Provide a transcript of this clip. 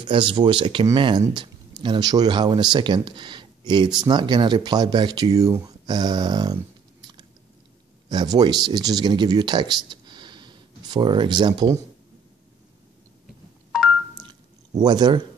SVoice a command, and I'll show you how in a second, it's not going to reply back to you voice. It's just going to give you text. For example, weather.